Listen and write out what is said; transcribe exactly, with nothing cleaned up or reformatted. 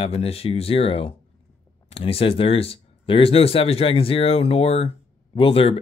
Have an issue zero. And he says there is there is no Savage Dragon Zero, nor will there